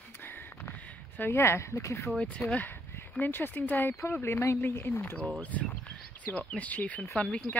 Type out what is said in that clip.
So yeah, looking forward to an interesting day, probably mainly indoors. See what mischief and fun we can get.